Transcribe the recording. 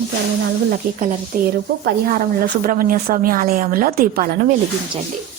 64 lucky colour అయితే ఎరుపు. పరిహారంలో సుబ్రహ్మణ్య స్వామి ఆలయంలో దీపాలను వెలిగించండి.